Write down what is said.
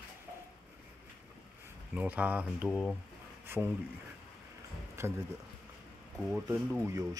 然后它很多风吕，看这个国登路有。